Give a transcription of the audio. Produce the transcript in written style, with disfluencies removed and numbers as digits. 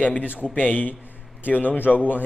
Me desculpem aí que eu não jogo.